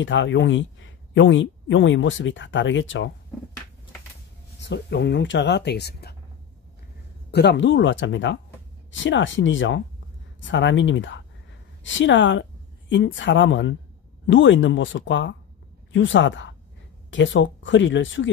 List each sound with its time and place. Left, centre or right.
0.0 s speech: left
4.6 s speech: left
7.2 s a woman's voice: left